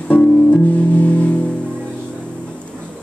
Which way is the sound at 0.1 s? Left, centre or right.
Left.